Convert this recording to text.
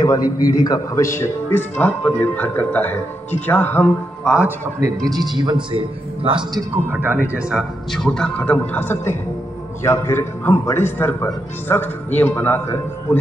वाली पीढ़ी का भविष्य इस बात पर निर्भर करता है कि क्या हम आज अपने निजी जीवन से प्लास्टिक को हटाने जैसा छोटा कदम उठा सकते हैं, या फिर हम बड़े स्तर पर सख्त नियम बनाकर उन्हें।